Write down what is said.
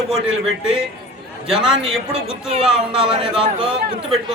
పోటీలు పెట్టి జనాన్ని ఎప్పుడు గుర్తుగా ఉండాలనే దాంతో గుర్తు పెట్టుకో.